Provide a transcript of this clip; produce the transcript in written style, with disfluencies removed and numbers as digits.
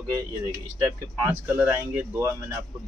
ये देखिए इस टाइप के 5 कलर आएंगे, दो मैंने आपको।